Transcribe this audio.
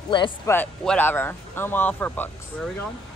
list, but whatever. I'm all for books. Where are we going?